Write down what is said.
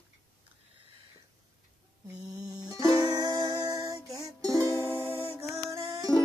見上げてごらん。